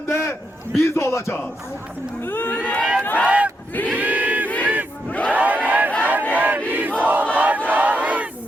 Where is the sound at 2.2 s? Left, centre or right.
Left.